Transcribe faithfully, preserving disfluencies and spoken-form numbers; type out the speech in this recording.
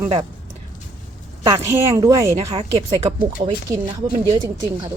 แบบ ตากแห้งด้วยนะคะ เก็บใส่กระปุกเอาไว้กินนะคะเพราะมันเยอะจริงๆค่ะทุก